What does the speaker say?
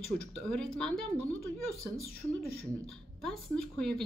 Çocukta öğretmenden bunu duyuyorsanız şunu düşünün. Ben sınır koyabilirim.